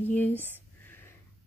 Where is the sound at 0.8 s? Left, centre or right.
Centre.